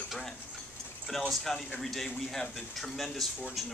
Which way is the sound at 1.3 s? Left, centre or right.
Centre.